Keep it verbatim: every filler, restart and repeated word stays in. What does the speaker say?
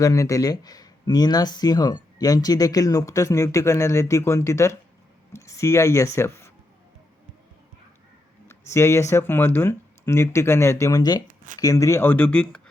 करण्यात आली आहे. नीना सिंह यांची देखील नुकतंच नियुक्ती करण्यात आली. ती कोणती तर C I S F C I S एफमधून नियुक्ती करण्यात येते, म्हणजे केंद्रीय औद्योगिक.